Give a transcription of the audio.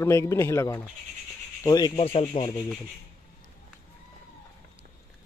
में एक भी नहीं लगाना। तो एक बार सेल्फ मार दोगे तुम।